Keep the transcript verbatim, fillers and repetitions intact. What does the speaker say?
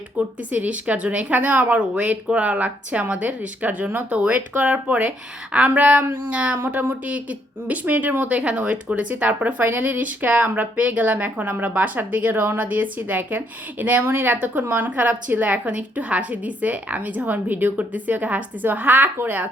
করতেছি রিক্সার জন্য। এখানেও আবার ওয়েট করা লাগছে আমাদের রিক্সার জন্য। তো ওয়েট করার পরে আমরা মোটামুটি বিশ মিনিটের মতো এখানে ওয়েট করেছি। তারপরে ফাইনালি রিক্সা আমরা পেয়ে গেলাম। এখন আমরা বাসার দিকে রওনা দিয়েছি। দেখেন, এমনই এতক্ষণ মন খারাপ ছিল, এখন একটু হাসি দিছে। আমি যখন ভিডিও করতেছি ওকে হাসতেছি, ও হা করে।